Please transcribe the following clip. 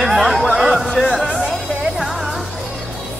Mark, what up? Made it, huh?